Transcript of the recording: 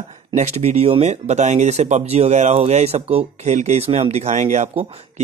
Next video में बताएंगे। जैसे PUBG वगैरह हो गया, ये सबको खेल के इसमें हम दिखाएंगे आपको कि।